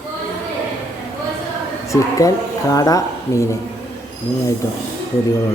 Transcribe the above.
Chicken, കാട, മീൻ, 3 item പൊരികളുണ്ട്.